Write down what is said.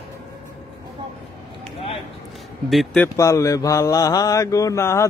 দিতে পারলে ভালা গো না।